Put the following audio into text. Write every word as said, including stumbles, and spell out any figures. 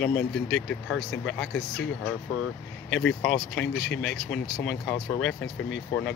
I'm a vindictive person, but I could sue her for every false claim that she makes when someone calls for a reference for me for another.